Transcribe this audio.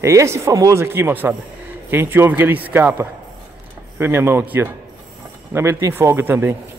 É esse famoso aqui, moçada, que a gente ouve que ele escapa. Deixa eu ver minha mão aqui, ó. Não, mas ele tem folga também.